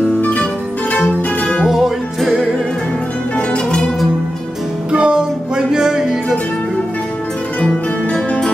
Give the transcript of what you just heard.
Oi, tempo, companheira dos meus.